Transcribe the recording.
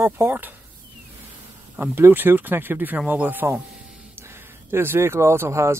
Port and Bluetooth connectivity for your mobile phone. This vehicle also has